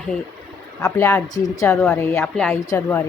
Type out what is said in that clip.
आहे आपल्या आजींच्याद्वारे, आपल्या आईच्याद्वारे.